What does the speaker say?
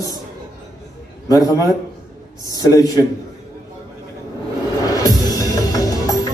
Marhamat, sizlar uchun.